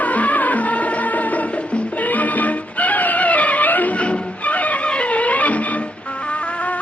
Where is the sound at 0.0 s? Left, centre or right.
Left.